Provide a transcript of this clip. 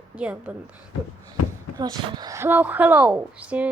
Якби, ну, короче, hello, hello. Всім.